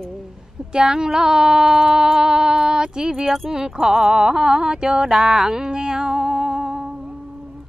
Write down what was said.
Chẳng lo chỉ việc khó cho đảng nghèo.